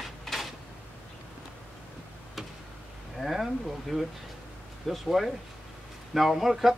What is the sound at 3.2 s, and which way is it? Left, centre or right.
Speech, centre.